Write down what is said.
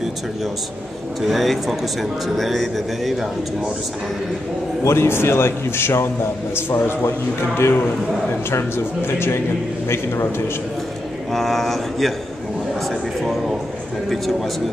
Future just today, focusing today, the day, and tomorrow is another day. What do you feel like you've shown them as far as what you can do in terms of pitching and making the rotation? Yeah, what I said before, my pitcher was good.